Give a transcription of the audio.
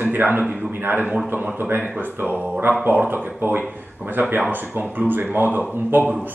Consentiranno di illuminare molto molto bene questo rapporto che poi, come sappiamo, si concluse in modo un po' brusco.